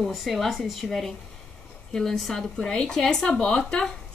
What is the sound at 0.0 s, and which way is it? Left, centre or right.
Speech, centre.